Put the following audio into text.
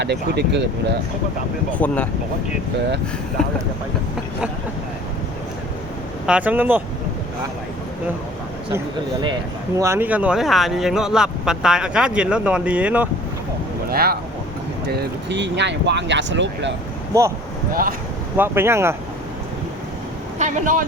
ได้ผุดได้เกิดพู้นแหล้ว คนนะ เออ หาส่ำนั้นบ่ เออ ส่ำนี้ก็เหลือแหละ เมื่อวานนี้ก็นอนได้หาดีเนาะ หลับปานตาย อากาศเย็นแล้วนอนดีเนาะ หมดแล้ว เจอพี่ง่ายวางยาสลบแล้ว บ่ ว่าเป็นหยังอะ ให้มันนอน